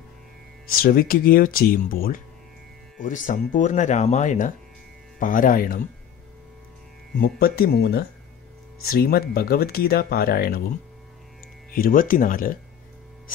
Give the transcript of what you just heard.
ശ്രവിക്കുകയോ ചെയ്യുമ്പോൾ ഒരു സമ്പൂർണ്ണ രാമായണ പാരായണം, 33 ശ്രീമദ് ഭഗവത്ഗീത പാരായണവും 24.